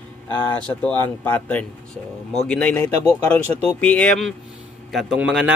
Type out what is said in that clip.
Sa tuang pattern. So mo ginay nahitabo karon sa 2 PM katong mga.